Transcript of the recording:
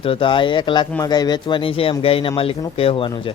તો આ 1 લાખમાં ગાય વેચવાની છે એમ ગાયના માલિકનું કહેવાનું છે.